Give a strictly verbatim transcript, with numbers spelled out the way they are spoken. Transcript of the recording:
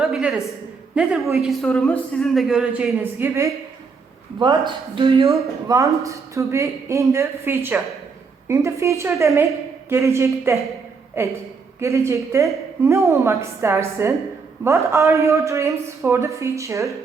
Sorabiliriz. Nedir bu iki sorumuz? Sizin de göreceğiniz gibi, What do you want to be in the future? In the future demek gelecekte. Evet, gelecekte ne olmak istersin? What are your dreams for the future?